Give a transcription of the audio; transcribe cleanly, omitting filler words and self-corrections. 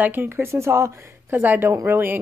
Second Christmas haul because I don't really